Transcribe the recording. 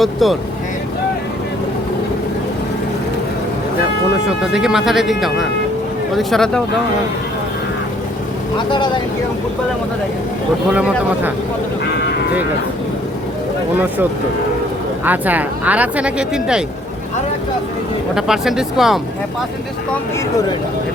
70। এটা 69। দেখি মাথাটা দিক দাও, হ্যাঁ ওদিক সরা দাও, দাও, হ্যাঁ। মাথাটা দেখেন কিরকম ফুটবলের মতো দেখেন। ফুটবলের মতো মাথা। ঠিক আছে, 69। আচ্ছা, আর আছে নাকি এই তিনটাই? আরো একটা আছে, এই যে। ওটা পার্সেন্টেজ কম। হ্যাঁ, পার্সেন্টেজ কম, গির গরু এটা।